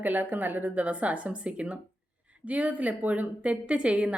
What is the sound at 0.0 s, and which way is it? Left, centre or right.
A woman's voice, right.